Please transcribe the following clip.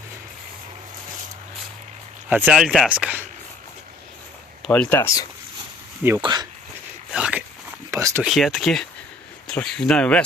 А це альтеска. По альтесу. Дівка. Так, пастухи такі. Трохи знаю.